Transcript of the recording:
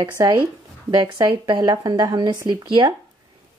Back side पहला फंदा हमने स्लिप किया।